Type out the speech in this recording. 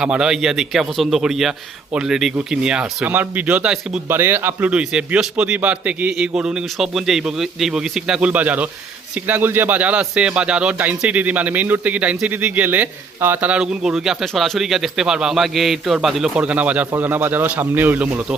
আমারা ইয়া দেখিয়া পছন্দ করিয়া অলরেডি গো কিনিয়া আসছে। আমার ভিডিওটা আজকে বুধবারে আপলোড হয়েছে, বৃহস্পতিবার থেকে এই গরু নাকি সব যাইব কি চিকনাগুল বাজারও। চিকনাগুল যে বাজার আছে, বাজারের ডাইন সাইডে দি, মানে মেইন রোড থেকে ডাইন সাইডে দিয়ে গেলে তারা ওগুন গরুকে আপনি সরাসরি গিয়ে দেখতে পারবা। আমার গেটর বাদিল ফরগানা বাজার, ফরগানা বাজারের সামনে হইল মূলত।